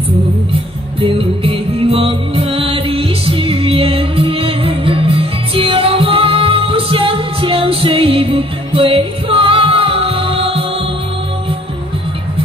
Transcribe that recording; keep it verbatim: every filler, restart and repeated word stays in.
留给我的誓言，就像江水不回头。